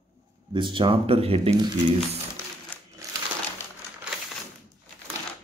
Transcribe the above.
This chapter heading is